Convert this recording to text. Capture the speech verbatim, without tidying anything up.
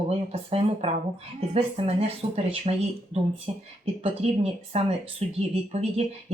По своєму праву підвести мене всупереч моїй думці під потрібні саме судді відповіді.